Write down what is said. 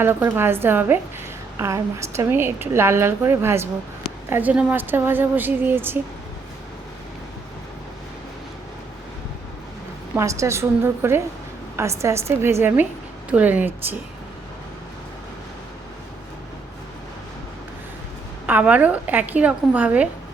ভালো করে ভাজতে হবে। আর মাছটা আমি একটু লাল লাল করে ভাজবো, তার জন্য মাছটা ভাজা বসিয়ে দিয়েছি। মাছটা সুন্দর করে আস্তে আস্তে ভেজে আমি তুলে নিচ্ছি। আবারও একই রকমভাবে।